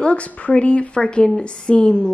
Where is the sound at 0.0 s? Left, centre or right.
Left.